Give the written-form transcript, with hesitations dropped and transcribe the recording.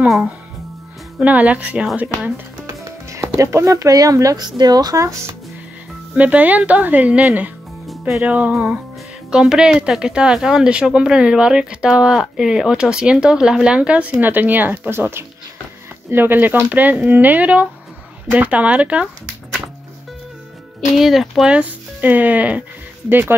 Como una galaxia, básicamente. Después me pedían blocks de hojas. Me pedían todos del nene, pero compré esta que estaba acá donde yo compro en el barrio, que estaba 800 las blancas, y no tenía después otro. Lo que le compré negro de esta marca. Y después de